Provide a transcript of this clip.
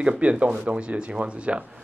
一个变动的东西的情况之下。